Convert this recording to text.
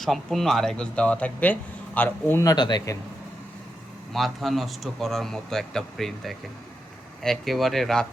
সম্পূর্ণ 2.5 গজ দেওয়া থাকবে। আর ওড়নাটা দেখেন, মাথা নষ্ট করার মতো একটা প্রিন্ট দেখেন, একেবারে রাত।